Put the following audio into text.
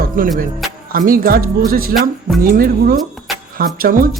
যত্ন নেবেন। আমি গাছ বসেছিলাম নিমের গুঁড়ো হাফ চামচ।